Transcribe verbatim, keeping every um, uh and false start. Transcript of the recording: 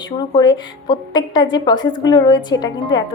শুরু করে প্রত্যেকটা যে প্রসেসগুলো রয়েছে, এটা কিন্তু এত।